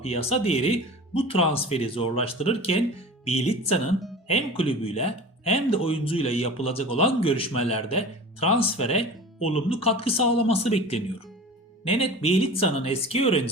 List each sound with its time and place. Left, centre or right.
0.0 s speech: centre